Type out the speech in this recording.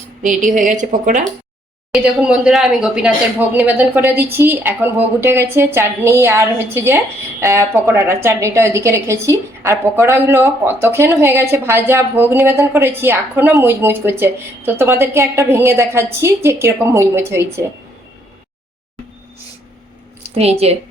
Ready হয়ে গেছে পকোড়া। এই দেখুন বন্ধুরা, আমি গোপীনাথের ভোগ নিবেদন করে দিচ্ছি। এখন ভোগ উঠে গেছে, চাটনি আর হচ্ছে যে পকোড়াটা, চাটনিটা ওইদিকে রেখেছি। আর পকোড়াগুলো কতক্ষণ হয়ে গেছে ভাজা, ভোগ নিবেদন করেছি, এখনও মুচমুচ করছে। তো তোমাদেরকে একটা ভেঙে দেখাচ্ছি যে কীরকম মুচমুচ হয়েছে। তো এই যে।